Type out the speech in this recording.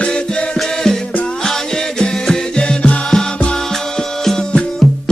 Echere anyị ga-eje n'ama.